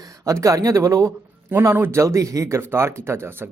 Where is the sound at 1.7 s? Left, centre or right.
Right.